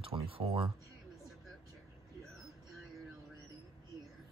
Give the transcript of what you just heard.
24.